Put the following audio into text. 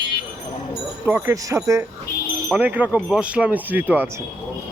টকের সাথে অনেক রকম মশলা মিশ্রিত আছে।